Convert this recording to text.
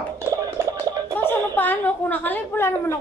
Basta ano paano kung nakalive, wala naman ako.